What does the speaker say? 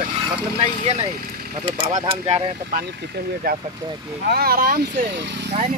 मतलब नहीं, ये नहीं, मतलब बाबा धाम जा रहे हैं तो पानी पीते हुए जा सकते हैं कि? हाँ, आराम से।